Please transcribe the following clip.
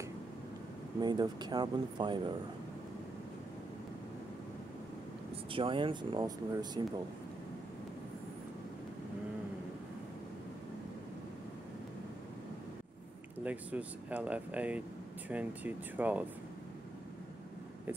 Made of carbon fiber. It's giant and also very simple. Lexus LFA 2012. It's